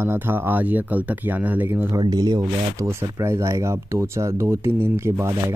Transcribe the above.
आना था आज या कल तक ही आना था, लेकिन वो थोड़ा डिले हो गया, तो वो सरप्राइज़ आएगा अब 2-3 दिन के बाद आएगा।